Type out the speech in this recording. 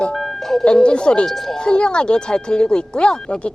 네, 엔진 소리 훌륭하게 잘 들리고 있고요. 여기.